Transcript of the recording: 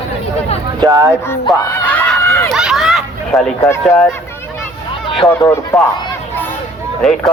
4-5, Shalikha 4, Sadar 5। Red.